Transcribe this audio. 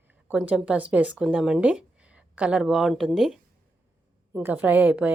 కొంచెం పసుపు వేసుకుందామండి, కలర్ బాగుంటుంది. ఇంకా ఫ్రై అయిపోయాయి.